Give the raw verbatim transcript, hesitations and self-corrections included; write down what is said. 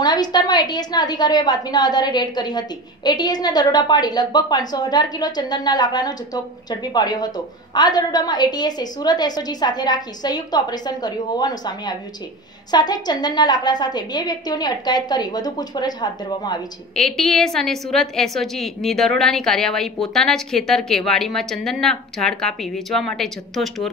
પુણા વિસ્તારમાં એટીએસના અધિકારીઓએ બાતમીના આધારે રેડ કરી હતી. એટીએસના દરોડા પાડી લગભગ પાંચસો અઢાર કિલો ચંદનના લાકડાનો જથ્થો ઝડપી પાડ્યો હતો. આ દરોડામાં એટીએસે સુરત એસઓજી સાથે રાખી સંયુક્ત ઓપરેશન કર્યું હોવાનું સામે આવ્યું છે. સાથે જ ચંદનના લાકડા સાથે બે વ્યક્તિઓની અટકાયત કરી વધુ પૂછપરછ હાથ ધરવામાં આવી છે. એટીએસ અને સુરત એસઓજીની દરોડાની કાર્યવાહી પોતાના જ ખેતર કે વાડીમાં ચંદનના ઝાડ કાપી વેચવા માટે જથ્થો સ્ટોર.